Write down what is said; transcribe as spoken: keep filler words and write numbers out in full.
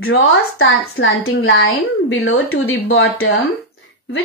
Draw a slanting line below to the bottom.